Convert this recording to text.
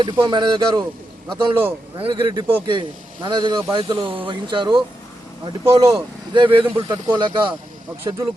Depot manager గారు గతంలో వెంకటగిరి డిపోకి మేనేజర్గా బాధ్యతలు వహించారు. ఆ డిపోలో ఇదే వేధింపులు తట్టుకోలేక ఒక షెడ్యూల్.